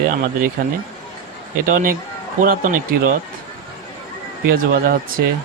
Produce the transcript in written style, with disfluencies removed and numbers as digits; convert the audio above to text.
আমাদের এখানে। এটা অনেক পুরাতন একটি রথ। পেঁয়াজ ভাজা হচ্ছে।